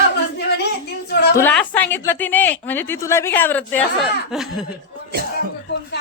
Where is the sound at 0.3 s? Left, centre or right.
Left.